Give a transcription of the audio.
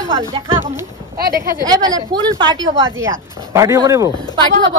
দেখা আকৌ মোক। দেখাইছে। এইফালে ফুল পাৰ্টি হ'ব আজি ইয়াত। পাৰ্টি হ'ব নে? পাৰ্টি হ'ব।